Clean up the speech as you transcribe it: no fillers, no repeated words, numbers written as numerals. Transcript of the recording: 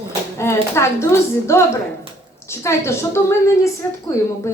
Так, друзі, добре. Чекайте, що то ми нині святкуємо? Бо